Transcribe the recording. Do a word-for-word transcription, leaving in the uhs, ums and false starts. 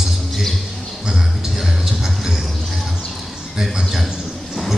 สารสนเทศ มหาวิทยาลัยราชภัฏเลยนะครับ ได้มาจัด